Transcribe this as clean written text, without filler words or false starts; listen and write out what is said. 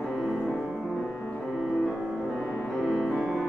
(no speech)